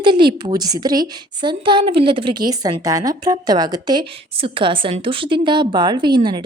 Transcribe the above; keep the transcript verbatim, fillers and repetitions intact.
ಪೂಜಿಸಿದರೆ ಸಂತಾನವಿಲ್ಲದವರಿಗೆ ಸಂತಾನ ಪ್ರಾಪ್ತವಾಗುತ್ತೆ. ಸುಖ ಸಂತೋಷದಿಂದ ಬಾಳ್ವೆಯನ್ನು.